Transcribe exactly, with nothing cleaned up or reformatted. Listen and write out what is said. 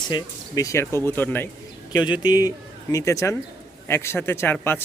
বেশি আর কবুতর নাই। কেউ যদি নিতে চান একসাথে চার পাঁচ।